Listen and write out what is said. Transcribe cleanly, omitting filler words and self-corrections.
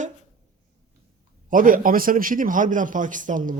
Abi ama sana bir şey diyeyim mi? Harbiden Pakistanlı bu.